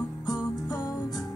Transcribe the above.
Ho, ho.